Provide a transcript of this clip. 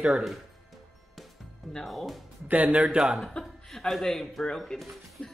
Dirty? No. Then they're done. Are they broken?